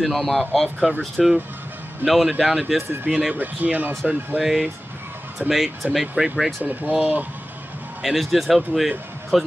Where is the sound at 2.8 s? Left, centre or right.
Right.